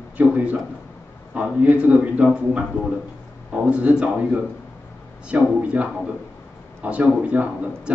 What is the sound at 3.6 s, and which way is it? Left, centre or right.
Speech, centre.